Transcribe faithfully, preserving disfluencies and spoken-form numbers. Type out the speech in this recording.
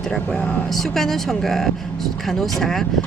더라고요. 수간호사가 간호사.